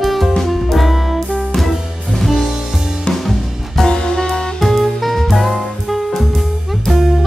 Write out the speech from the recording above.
(no speech)